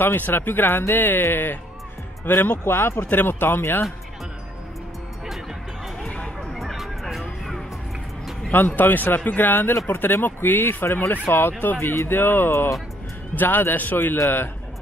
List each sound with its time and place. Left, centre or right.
0.0 s a man's voice: left
2.6 s speech: left
6.0 s a sound: left
6.5 s music: centre
8.5 s a man's voice: left
13.3 s a man's voice: left